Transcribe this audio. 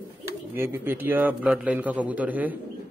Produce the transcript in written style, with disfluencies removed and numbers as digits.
ये भी पेटिया blood line का कबूतर है।